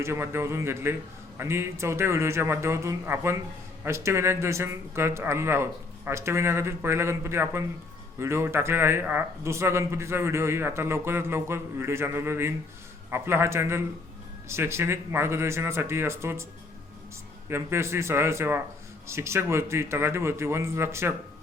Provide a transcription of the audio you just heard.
व्हिडिओच्या माध्यमातून घेतले आणि चौथ्या व्हिडिओच्या माध्यमातून आपण अष्टविनायक दर्शन करत आलेलो आहोत. अष्टविनायकातील पहिला गणपती आपण व्हिडिओ टाकलेला आहे. दुसरा गणपतीचा व्हिडिओही आता लवकरात लवकर व्हिडिओ चॅनलवर येईल. आपला हा चॅनल शैक्षणिक मार्गदर्शनासाठी असतोच. MPSC सरळ सेवा, शिक्षक भरती, तलाठी भरती, वनरक्षक.